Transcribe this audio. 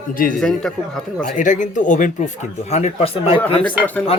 ডিজাইনটা খুব হাতে বাজে। এটা কিন্তু ওভেন প্রুফ কিন্তু 100% মাইক্রোওয়েভ। 100%।